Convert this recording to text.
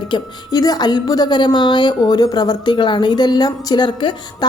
ഇത് അത്ഭുതകരമായ ഓരോ പ്രവർത്തികളാണ്. ഇതെല്ലാം ചിലർക്ക്.